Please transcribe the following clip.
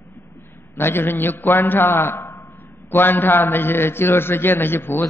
那就是你观察观察那些极乐世界那些菩。